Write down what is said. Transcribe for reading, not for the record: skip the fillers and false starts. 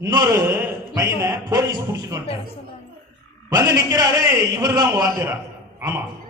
இன்னொரு பையனை போலீஸ் புடிச்சிட்டு வந்துட்டாரு. வந்து நிக்கிறாரு. இவர் தான் உங்க வாத்தியாரா? ஆமா.